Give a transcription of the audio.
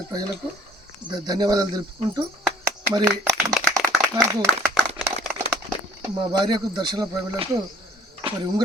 ప్రజలకు ధన్యవాదాలు తెలుపుకుంటూ, మరి నాకు మా భార్యకు దర్శన ప్రజలకు మరి ఉంగరం.